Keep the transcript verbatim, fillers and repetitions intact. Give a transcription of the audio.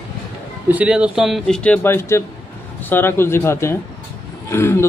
इसलिए दोस्तों हम step by step सारा कुछ दिखाते हैं।